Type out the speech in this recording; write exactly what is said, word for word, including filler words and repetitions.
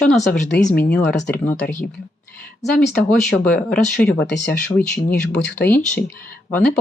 Назавжди змінило роздрібну торгівлю. Замість того, щоб розширюватися швидше, ніж будь-хто інший, вони.